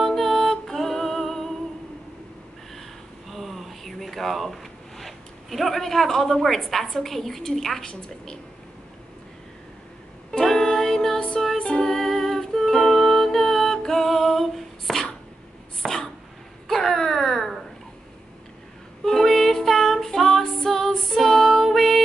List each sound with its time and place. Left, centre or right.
0.0 s music: centre
3.3 s a sound: centre
7.8 s a woman's voice: centre
10.3 s music: centre
15.8 s a sound: centre
19.0 s music: centre